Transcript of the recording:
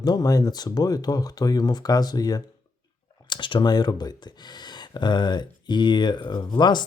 Має над собою того, хто йому вказує, що має робити. І, власне,